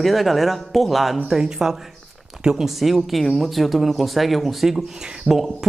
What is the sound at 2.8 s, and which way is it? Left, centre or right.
Speech, centre.